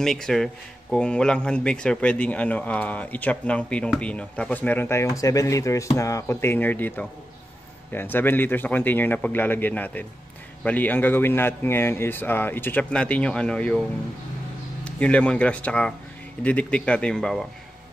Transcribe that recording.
Mixer. Kung walang hand mixer, pwedeng i-chop ng pinong-pino. Tapos meron tayong 7 liters na container dito. Yan, 7 liters na container na paglalagyan natin. Bali, ang gagawin natin ngayon is i-chop natin yung lemongrass tsaka ididikdik natin yung bawang.